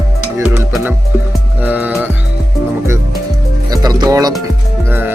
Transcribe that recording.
ഈ ഒരു ഉൽപ്പന്നം നമുക്ക് എത്രത്തോളം